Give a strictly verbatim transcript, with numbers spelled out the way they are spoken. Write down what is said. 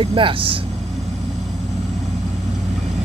Mess.